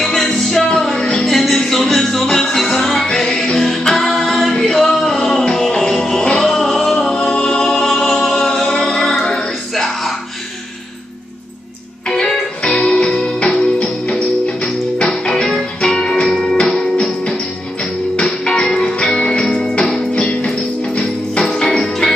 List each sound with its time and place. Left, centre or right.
0.0 s music: centre
7.2 s a capella: centre
8.9 s music: centre
12.1 s music: centre